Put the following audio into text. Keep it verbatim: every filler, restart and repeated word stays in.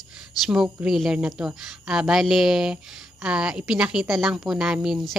Smoke griller na to. Uh, bale, uh, ipinakita lang po namin sa